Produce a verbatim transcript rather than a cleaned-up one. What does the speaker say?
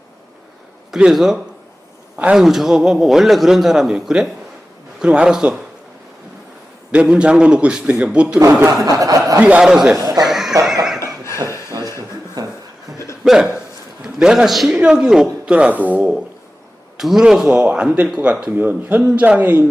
그래서 아유, 저거 뭐, 뭐 원래 그런 사람이에요. 그래? 그럼 알았어. 내 문 잠궈 놓고 있을 테니까 못 들어오고 네가 알아서 해. 왜? 내가 실력이 없더라도 들어서 안 될 것 같으면 현장에 있는